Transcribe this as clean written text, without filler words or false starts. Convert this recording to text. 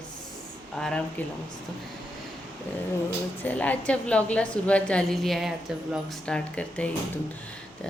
आराम केला मस्त. चला, आजच्या ब्लॉगला सुरुवात झालेली आहे. आजचा ब्लॉग स्टार्ट करते इथून. तर.